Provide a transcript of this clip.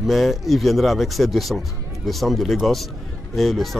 Mais il viendra avec ses deux centres, le centre de Lagos et le centre.